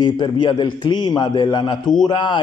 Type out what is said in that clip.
Per via del clima, della natura.